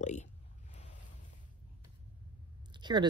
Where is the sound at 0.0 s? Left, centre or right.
Left.